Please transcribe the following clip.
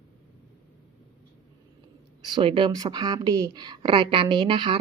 สวยเดิมสภาพดี รายการนี้นะคะ